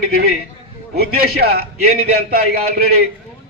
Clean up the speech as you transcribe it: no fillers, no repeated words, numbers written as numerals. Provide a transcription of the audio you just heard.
ಇದ್ದೀವಿ. ಉದ್ದೇಶ ಏನಿದೆ ಅಂತ ಈಗ ಆಲ್ರೆಡಿ.